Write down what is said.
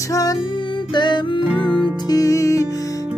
ฉันเต็มที่